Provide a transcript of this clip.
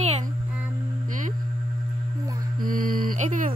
Yan? La. Ito.